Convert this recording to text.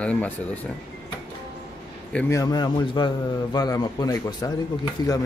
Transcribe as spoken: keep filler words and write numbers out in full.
Δεν μας έδωσε. Και μία μέρα μόλις βά, βάλαμε από ένα εικοσάρικο και φύγαμε.